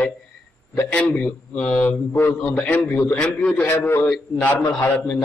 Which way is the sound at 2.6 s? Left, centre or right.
Left.